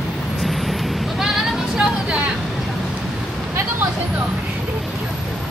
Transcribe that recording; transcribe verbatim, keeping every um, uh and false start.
老板，俺那个小伙子，还得往前走。